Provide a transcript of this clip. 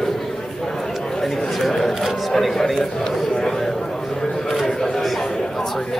Any concern about spending money? That's